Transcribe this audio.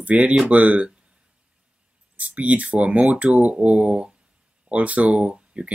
Variable speed for motor, or also you can